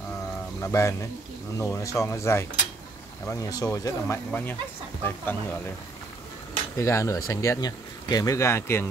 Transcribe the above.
Là bền đấy, nó nồi nó son nó dày. Các bác nhìn sôi rất là mạnh các bác nhé. Đây, tăng lửa lên. Cái ga lửa xanh đét nhá. Kiềng bếp ga kiềng.